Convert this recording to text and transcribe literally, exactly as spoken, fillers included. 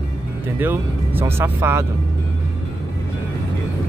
Entendeu? Você é um safado.